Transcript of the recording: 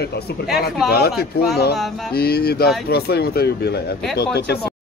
Je to, super, hvala ti. Hvala ti puno Hvala vama. I da proslavimo taj jubilej. Eto, to se.